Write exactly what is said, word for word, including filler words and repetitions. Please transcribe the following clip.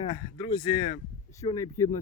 Друзі, що необхідно.